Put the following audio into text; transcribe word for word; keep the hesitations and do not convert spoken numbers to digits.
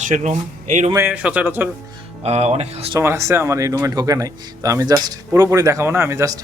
পাশের রুম, এই রুমে সচরাচর অনেক কাস্টমার আছে, আমার এই রুমে ঢোকে নাই, তো আমি জাস্ট পুরোপুরি দেখাবো না, আমি জাস্ট।